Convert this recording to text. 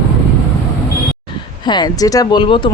হ্যাঁ, যেটা বলবো।